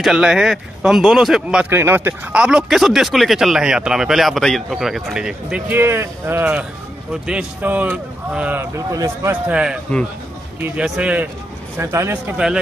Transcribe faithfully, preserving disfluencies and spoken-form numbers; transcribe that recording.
चल रहे हैं, तो हम दोनों से बात करेंगे। नमस्ते, आप लोग किस उद्देश्य को लेकर चल रहे हैं यात्रा में, पहले आप बताइए डॉक्टर राकेश पांडे जी। देखिए, उद्देश्य तो बिल्कुल स्पष्ट है कि जैसे सैंतालीस के पहले।